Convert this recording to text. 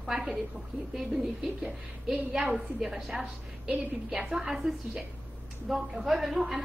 Qui a des propriétés bénéfiques et il y a aussi des recherches et des publications à ce sujet. Donc, revenons à